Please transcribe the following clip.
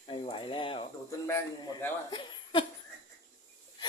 ไม่ไหวแล้ว ดูดจนแม่งหมดแล้วอ่ะ